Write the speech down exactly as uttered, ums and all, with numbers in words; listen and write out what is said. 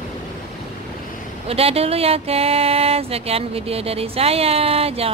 Udah dulu ya guys, sekian video dari saya. Jangan